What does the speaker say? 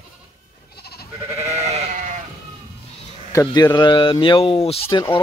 كدير 160 اورو.